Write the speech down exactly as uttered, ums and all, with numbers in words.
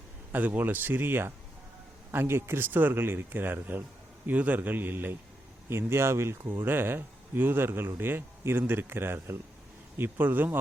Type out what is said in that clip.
அதுபோல் சிரியா, அங்கே கிறிஸ்தவர்கள் இருக்கிறார்கள், யூதர்கள் இல்லை. இந்தியாவில் கூட யூதர்களுடைய இருந்திருக்கிறார்கள். இப்பொழுதும்.